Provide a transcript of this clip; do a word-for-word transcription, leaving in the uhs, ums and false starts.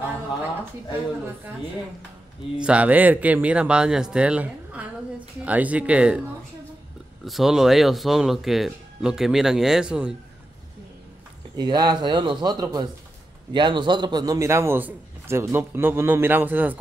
Ajá, ellos lo siguen. Y saber qué miran, va, doña Estela. Ahí sí que solo ellos son los que, los que miran eso. Y, y gracias a Dios nosotros pues, ya nosotros pues no miramos, no, no, no miramos esas cosas.